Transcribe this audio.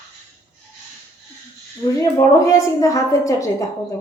রুটিটা বড় হয়ে আছে কিন্তু হাতের চাটে, দেখো।